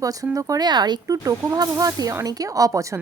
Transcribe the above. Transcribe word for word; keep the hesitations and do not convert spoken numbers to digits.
পছন্দ করে, আর একটু টোকো ভাব হওয়াতে অনেকে অপছন্দ।